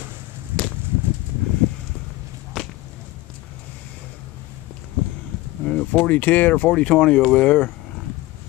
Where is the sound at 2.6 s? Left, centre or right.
Centre.